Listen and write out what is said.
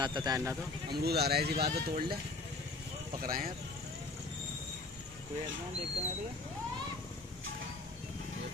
आता था ना तो अमरूद आ रहा है, इसी बात पे तोड़ ले, पकड़ाए यार। कोई देखते हैं।